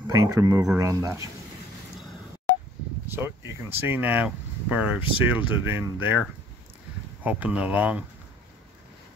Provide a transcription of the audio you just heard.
Paint remover on that. So you can see now where I've sealed it in there, up and along.